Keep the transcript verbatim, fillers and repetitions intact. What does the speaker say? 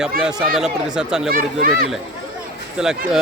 आपल्या साधाला प्रतिसाद चांगल्या पद्धतीचा भेटलेला आहे. चला.